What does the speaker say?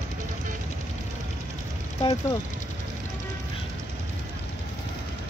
Purple.